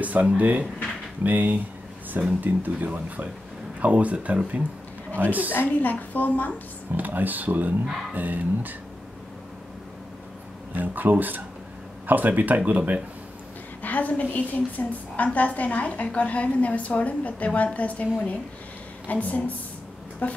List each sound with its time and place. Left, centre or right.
0.0 s speech: right
5.5 s a woman's voice: left
7.0 s speech: right
10.7 s speech: right
13.8 s a woman's voice: left
19.0 s a woman's voice: left